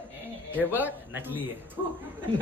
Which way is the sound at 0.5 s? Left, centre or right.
Centre.